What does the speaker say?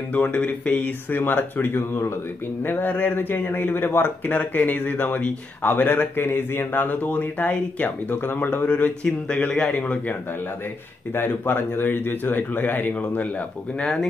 എന്തുകൊണ്ട് ഇവർ ഫേസ് മറച്ചു പിടിക്കുന്നു എന്നുള്ളത്. പിന്നെ വേറെ കാര്യം വെച്ച് കഴിഞ്ഞാൽ ഇവരെ വർക്കിനെ റെക്കഗ്നൈസ് ചെയ്താൽ മതി, അവരെ റെക്കഗ്നൈസ് ചെയ്യണ്ടെന്ന് തോന്നിയിട്ടായിരിക്കാം. ഇതൊക്കെ നമ്മളുടെ ഓരോരോ ചിന്തകൾ കാര്യങ്ങളൊക്കെയാണ്, അല്ലാതെ ഇതാരും പറഞ്ഞതോ എഴുതി വെച്ചതായിട്ടുള്ള കാര്യങ്ങളൊന്നുമല്ല. അപ്പോൾ പിന്നെ.